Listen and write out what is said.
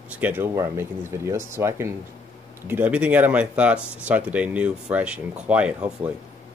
schedule where I'm making these videos so I can get everything out of my thoughts, start the day new, fresh, and quiet, hopefully.